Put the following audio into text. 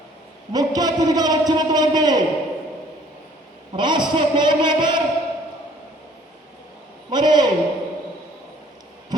ముఖ్య అతిథిగా వచ్చినటువంటి రాష్ట్ర కోఆర్డినేటర్ మరి.